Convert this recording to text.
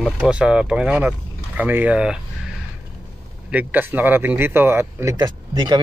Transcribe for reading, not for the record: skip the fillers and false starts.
Salamat po sa Panginoon at kami ligtas nakarating dito at ligtas din kami.